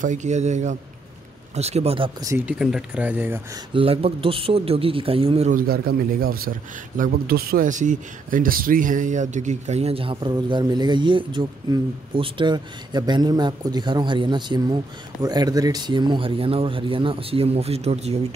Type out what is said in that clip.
किया जाएगा। उसके बाद आपका CET conduct कराया जाएगा। लगभग 200 औद्योगिक इकाइयों में रोज़गार का मिलेगा अवसर। लगभग 200 ऐसी इंडस्ट्री हैं या औद्योगिक इकाइयाँ जहाँ पर रोज़गार मिलेगा। ये जो पोस्टर या बैनर मैं आपको दिखा रहा हूँ, हरियाणा CMO और @CMO Haryana और haryana CM office.gov।